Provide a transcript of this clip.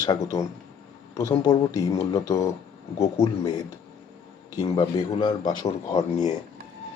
স্বাগতম। প্রথম পর্বটি মূলত গোকুল মেদ কিংবা বেহুলার বাসর ঘর নিয়ে।